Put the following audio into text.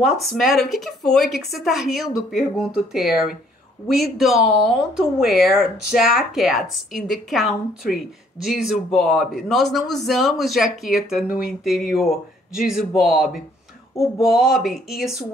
What's matter? O que que foi? O que que você está rindo? Pergunta o Terry. We don't wear jackets in the country, diz o Bob. Nós não usamos jaqueta no interior, diz o Bob. O Bob is